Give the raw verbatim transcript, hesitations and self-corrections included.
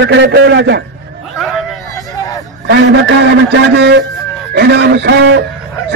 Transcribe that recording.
करे पोइ राजा साईं वकार अहमद शाह जे इनाम सौ।